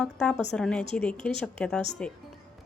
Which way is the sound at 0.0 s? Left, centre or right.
Centre.